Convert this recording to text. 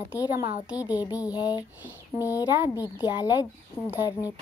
रमावती देवी है। मेरा विद्यालय धरनी।